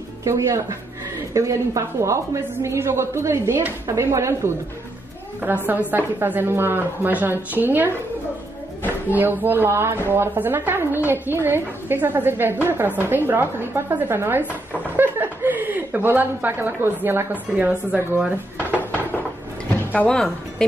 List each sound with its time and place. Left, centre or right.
0.2 s a woman's voice: right
5.7 s speech: right
9.1 s speech: right
19.7 s drawer open or close: left